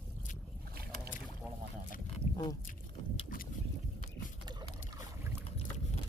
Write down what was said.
അവിടെ കുറച്ച് പോള മാറ്റമുണ്ട്. ആ.